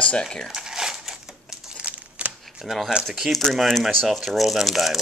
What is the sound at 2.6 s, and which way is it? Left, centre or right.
Speech, centre.